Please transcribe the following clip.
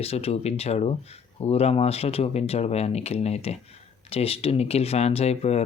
చూపించాడు. ఊరా మాస్లో చూపించాడు భయ్యా నిఖిల్ని అయితే. జస్ట్ నిఖిల్ ఫ్యాన్స్ అయిపోయారు.